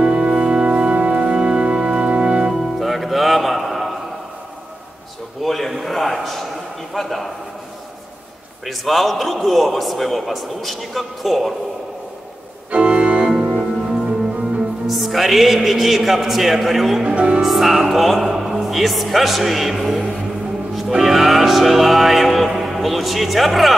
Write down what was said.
Тогда монах, все более мрачный и подавленный, призвал другого своего послушника Кору. Скорей беги к аптекарю Сато и скажи ему, что я желаю получить обратно.